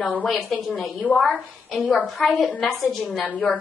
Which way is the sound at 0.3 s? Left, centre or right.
Centre.